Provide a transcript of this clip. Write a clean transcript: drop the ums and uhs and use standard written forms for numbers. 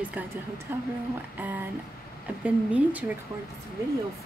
Just got into the hotel room and I've been meaning to record this video.